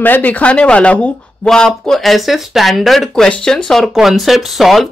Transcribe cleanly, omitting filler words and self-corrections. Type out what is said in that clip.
मैं दिखाने वाला हूँ वो आपको ऐसे स्टैंडर्ड क्वेश्चंस और कॉन्सेप्ट सॉल्व।